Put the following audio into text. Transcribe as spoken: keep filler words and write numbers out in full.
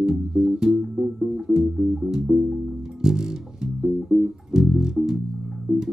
(no speech)